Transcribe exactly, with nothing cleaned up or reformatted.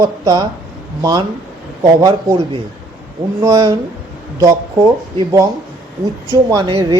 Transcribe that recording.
নিরাপত্তা মান কভার করবে। উন্নয়ন দক্ষ এবং উচ্চমানের।